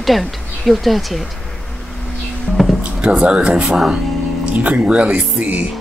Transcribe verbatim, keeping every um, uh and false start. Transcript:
Don't. You'll dirty it. Does everything for him. You can really see.